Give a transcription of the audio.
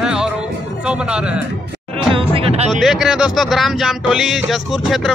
और उत्सव मना रहे हैं। तो देख रहे हैं दोस्तों, ग्राम जामटोली जसपुर क्षेत्र